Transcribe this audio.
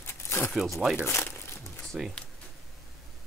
This one feels lighter. Let's see.